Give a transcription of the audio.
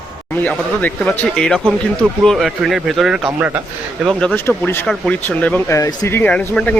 আমি আপাতত দেখতে পাচ্ছি এইরকম কিন্তু পুরো ট্রেনের ভেতরের কামরাটা এবং যথেষ্ট পরিষ্কার পরিচ্ছন্ন এবং সিটিং অ্যারেঞ্জমেন্টটা।